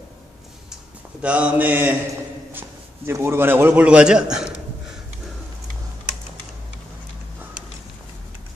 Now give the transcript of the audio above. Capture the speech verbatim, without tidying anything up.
그 다음에 이제 뭐로 가나? Wall ball로 가자.